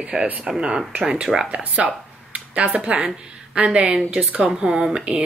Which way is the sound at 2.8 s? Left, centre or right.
Right.